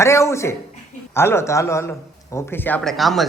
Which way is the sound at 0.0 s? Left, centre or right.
Centre.